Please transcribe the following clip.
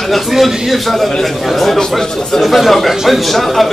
אנחנו לא יודעים, אי אפשר לדעת, זה נופל להרבה. מה נשאר?